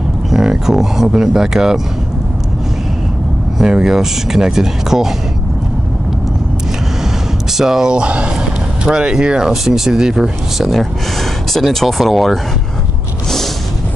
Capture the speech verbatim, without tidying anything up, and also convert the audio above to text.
All right, cool. Open it back up. There we go, it's connected. Cool. So right out here, I don't know if you can see the deeper sitting there, sitting in twelve foot of water.